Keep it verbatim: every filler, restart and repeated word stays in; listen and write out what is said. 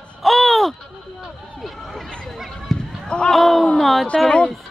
Oh! Oh my days.